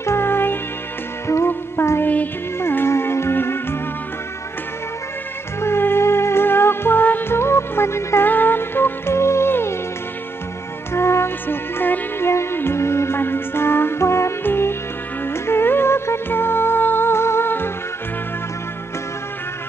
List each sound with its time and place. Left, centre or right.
0.0 s music: left
1.2 s music: left
5.6 s music: left
8.3 s music: left
10.9 s music: left
11.4 s music: left